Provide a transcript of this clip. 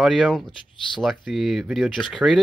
Audio. Let's select the video just created.